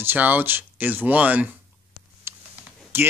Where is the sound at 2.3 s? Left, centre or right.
Right.